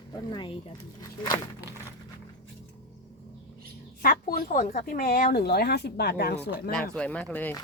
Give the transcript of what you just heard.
ต้นในจะดูชื่อ ซับพูนผลค่ะพี่แมว150 บาทด่างสวยมาก ด่างสวยมากเลย